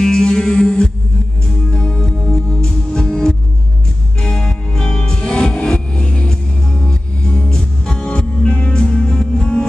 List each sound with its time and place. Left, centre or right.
0.0 s music: centre